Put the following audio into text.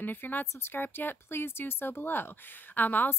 And if you're not subscribed yet, please do so below. I also